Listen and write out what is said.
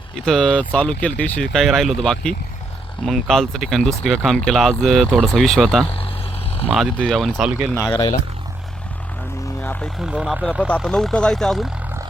इथं चालू केलं, दिवशी काही राहिलं होतं बाकी. मग कालचं ठिकाणी दुसरीकडे काम केलं, आज थोडासा विषय होता, मग आज इथं देवाने चालू केलं नागरायला. आणि आता इथून जाऊन आपल्याला परत आता लवकर जायचं अजून.